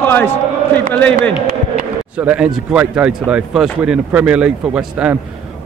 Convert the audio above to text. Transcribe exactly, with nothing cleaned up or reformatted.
Guys, keep believing. So that ends a great day today. First win in the Premier League for West Ham.